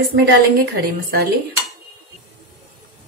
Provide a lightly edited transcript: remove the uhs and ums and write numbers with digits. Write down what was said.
इसमें डालेंगे खड़े मसाले।